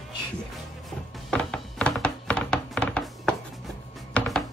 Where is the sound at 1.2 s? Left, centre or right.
Centre.